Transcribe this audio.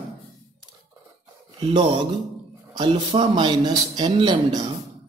Log alpha minus n lambda.